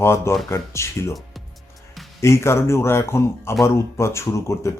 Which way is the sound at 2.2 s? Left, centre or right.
Left.